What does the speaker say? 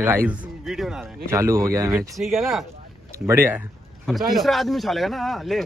Guys video बना रहे हैं। चालू हो गया है मैच। ठीक है ना, बढ़िया है। तीसरा आदमी उछालेगा ना। हाँ, ले।